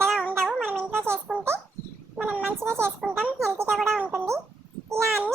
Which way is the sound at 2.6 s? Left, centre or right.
Right.